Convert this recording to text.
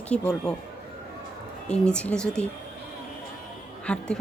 কি বলবো, এই মিছিলে যদি হাঁটতে।